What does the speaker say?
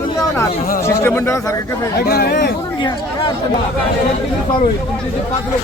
शिष्टमंडळासारखं कसं आहे? बोलून घ्या, काय अडचण नाही. चालू आहे. तुमचे जे पाच लोक.